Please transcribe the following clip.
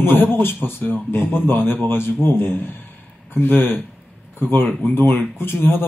너무 해보고 싶었어요. 네. 한 번도 안 해봐가지고. 네. 근데 그걸 운동을 꾸준히 하다.